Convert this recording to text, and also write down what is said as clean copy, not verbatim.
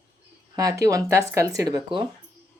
ಹಾಕಿ 1 ತಾಸು ಕಲಸಿಡಬೇಕು.